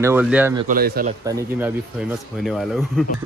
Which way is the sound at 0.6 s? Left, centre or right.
Right.